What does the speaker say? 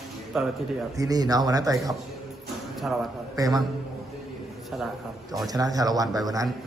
ต่อยที่เดียว ที่นี่เนาะวันนั้นต่อยกับ ชาละวันครับ เปมั่ง ชนะครับ อ๋อชนะชาละวันไปวันนั้น